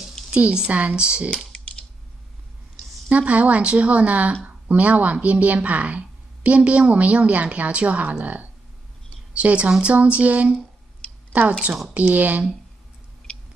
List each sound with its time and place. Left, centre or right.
0.3 s a woman's voice: right
1.3 s typing: centre
3.1 s a woman's voice: right
11.9 s speech: right